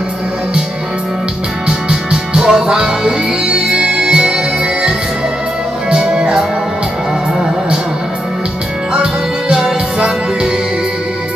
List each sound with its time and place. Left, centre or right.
1.7 s music: right
5.9 s music: right
8.9 s music: centre